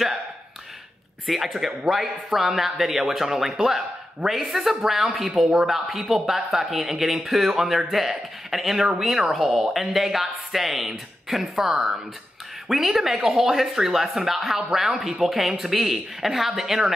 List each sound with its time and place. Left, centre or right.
1.2 s speech: centre